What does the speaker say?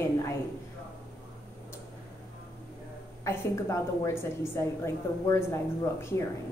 And I think about the words that he said, like the words that I grew up hearing.